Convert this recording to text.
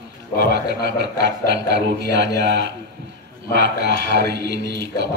Bahwa karena berkat dan karunia-Nya, maka hari ini.